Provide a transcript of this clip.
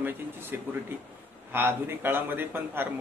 मशीनची सेक्युरिटी हा आधुनिक काळामध्ये पण फार.